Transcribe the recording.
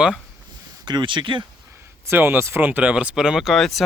Ключики. Це у нас фронт реверс перемикається.